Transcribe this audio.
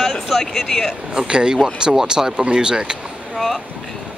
Dance like idiots. Okay, what type of music? Rock.